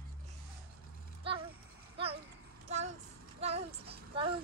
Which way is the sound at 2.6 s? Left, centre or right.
Right.